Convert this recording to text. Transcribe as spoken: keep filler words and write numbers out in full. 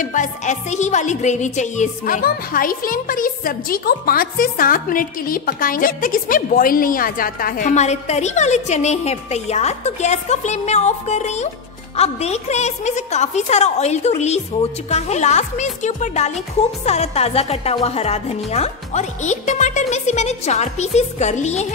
बस ऐसे ही वाली ग्रेवी चाहिए इसमें। अब हम हाई फ्लेम पर इस सब्जी को पाँच से सात मिनट के लिए पकाएंगे जब तक इसमें बॉईल नहीं आ जाता है। हमारे तरी वाले चने हैं तैयार, तो गैस का फ्लेम मैं ऑफ कर रही हूँ। आप देख रहे हैं इसमें से काफी सारा ऑयल तो रिलीज हो चुका है। लास्ट में इसके ऊपर डालें खूब सारा ताजा कटा हुआ हरा धनिया और एक टमाटर में से मैंने चार पीसेस कर लिए हैं।